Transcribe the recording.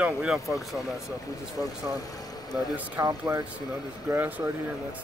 We don't focus on that stuff. We just focus on this complex, this grass right here, and that's.